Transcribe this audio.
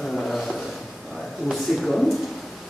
Au CECOM.